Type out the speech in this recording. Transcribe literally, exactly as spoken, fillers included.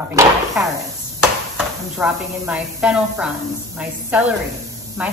Dropping in my carrots. I'm dropping in my fennel fronds, my celery, my